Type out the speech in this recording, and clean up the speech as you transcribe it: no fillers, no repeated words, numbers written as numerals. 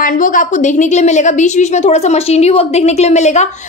Handwork आपको देखने के लिए मिलेगा, बीच बीच में थोड़ा सा मशीनरी वर्क देखने के लिए मिलेगा।